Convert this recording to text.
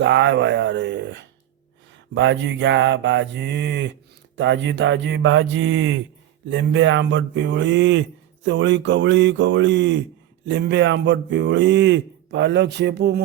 काय वया रे, भाजी घ्या भाजी, ताजी ताजी भाजी, लिंबे आंबट पिवळी, चवळी कवळी कवळी, लिंबे आंबट पिवळी, पालक शेपू.